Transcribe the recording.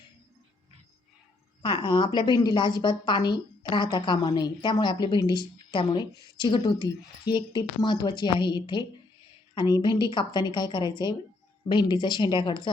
आपल्या भेंडीला अजिबात पाणी राहता कामा नये, त्यामुळे आपली भेंडी त्यामुळे चिकट होती. ही एक टिप महत्त्वाची आहे इथे. आणि भेंडी कापताना काय करायचं आहे, भेंडीचा शेंड्याकडचं.